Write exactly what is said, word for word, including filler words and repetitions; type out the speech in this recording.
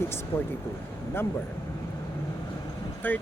six forty-two. Number.